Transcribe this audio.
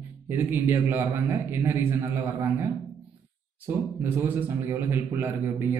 எதுக்கு இந்தியாவுக்குள்ளே வர்றாங்க, என்ன ரீசனால வர்றாங்க, ஸோ இந்த சோர்சஸ் நம்மளுக்கு எவ்வளோ ஹெல்ப்ஃபுல்லாக இருக்குது அப்படிங்கிற.